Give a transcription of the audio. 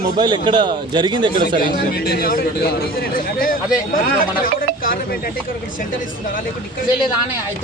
Mobile ఎక్కడ జరిగింది, ఎక్కడ సార్? అదే మన కారణం ఏంటంటే ఇక్కడ షెల్టర్ ఇస్తున్నారా లేకుంటే ఇక్కడ లేదు ఆనే.